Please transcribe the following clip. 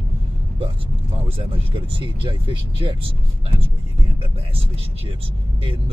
But if I was them, I'd just go to T&J Fish and Chips. That's where you get the best fish and chips in the